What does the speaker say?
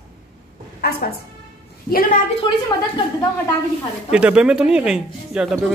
आसपास। ये लो, मैं आपकी थोड़ी सी मदद कर देता हूँ, हटा के दिखा देता हूँ। ये डब्बे में तो नहीं है कहीं? या डब्बे में?